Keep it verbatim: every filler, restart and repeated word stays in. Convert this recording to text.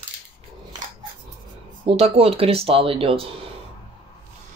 Вот такой вот кристалл идет.